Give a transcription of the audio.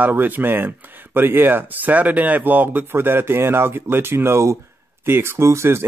A rich man. But yeah, Saturday night vlog. Look for that at the end. I'll let you know the exclusives.